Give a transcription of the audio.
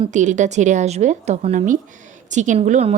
তেলটা ছেড়ে আসবে তখন আমি চিকেনগুলো ওর।